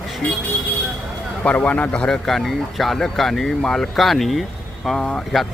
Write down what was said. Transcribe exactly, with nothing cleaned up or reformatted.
परवानाधारकांनी, चालकांनी, मालकांनी ह्या.